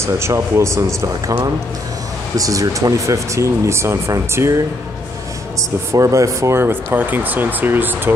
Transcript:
At shopwilsons.com. This is your 2015 Nissan Frontier. It's the 4x4 with parking sensors, tow